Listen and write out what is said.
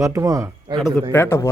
வரட்டுமா? அடுத்து பேட்டை.